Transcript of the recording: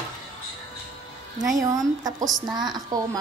Ngayon, tapos na ako.